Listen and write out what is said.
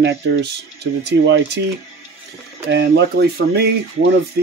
Connectors to the TYT, and luckily for me, one of